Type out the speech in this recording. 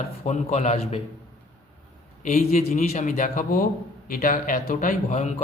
Phone call আসবে। এই যে জিনিস আমি দেখাবো, এটা এতটাই ভয়ঙ্কর।